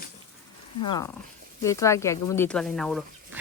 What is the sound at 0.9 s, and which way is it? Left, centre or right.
Speech, centre.